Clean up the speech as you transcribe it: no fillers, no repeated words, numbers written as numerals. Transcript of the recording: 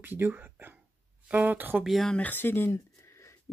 Pidou. Oh, trop bien. Merci, Lynn.